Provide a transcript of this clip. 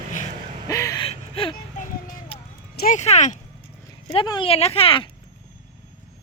ใช่ค่ะ เริ่มโรงเรียนแล้วค่ะ